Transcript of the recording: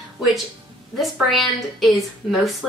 Which this brand is mostly